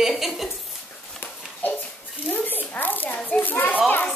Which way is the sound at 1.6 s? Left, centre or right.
Left.